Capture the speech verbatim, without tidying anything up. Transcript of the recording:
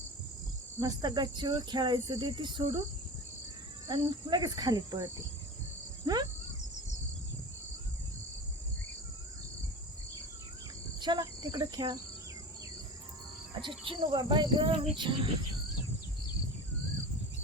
मस्त गच्चीवर खेळायचं देते सोडून आणि लगेच खाली पळते. हम्म? चला तिकडं खेळा. अच्छा चिनू बाबा ग आमच्या.